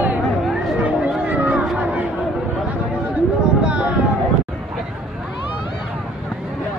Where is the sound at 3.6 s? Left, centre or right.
Right.